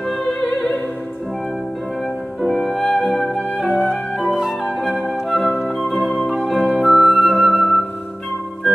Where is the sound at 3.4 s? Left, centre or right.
Centre.